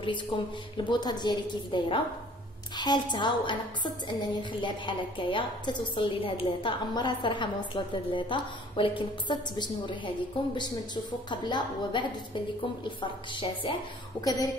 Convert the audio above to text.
وريتكم البوطه ديالي كيف دايرة حالتها، وأنا قصدت انني نخليها بحال هكايا حتى توصل لي لهاد l'état. عمرها صراحة ما وصلت لهاد l'état، ولكن قصدت باش نوريها لكم باش ما تشوفوا قبل وبعد وتبان لكم الفرق الشاسع. وكذلك.